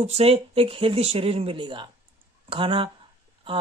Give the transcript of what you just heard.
रूप से एक हेल्दी शरीर मिलेगा। खाना।